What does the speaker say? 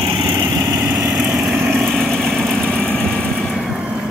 (no speech)